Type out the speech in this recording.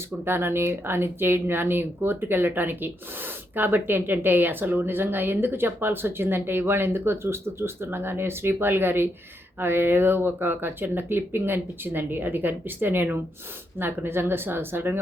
తీసుకుంటానని అని కోర్టుకు వెళ్ళటానికి. కాబట్టి ఏంటంటే అసలు నిజంగా ఎందుకు చెప్పాల్సి వచ్చిందంటే, ఇవాళ ఎందుకో చూస్తున్నాగానే శ్రీపాల్ గారి ఏదో ఒక చిన్న క్లిప్పింగ్ అనిపించిందండి. అది కనిపిస్తే నాకు నిజంగా సడన్గా.